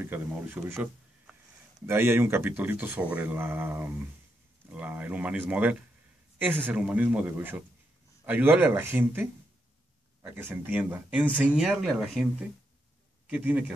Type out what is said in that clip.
De Mauricio Beuchot. De ahí hay un capitulito sobre el humanismo de él. Ese es el humanismo de Beuchot. Ayudarle a la gente a que se entienda, enseñarle a la gente qué tiene que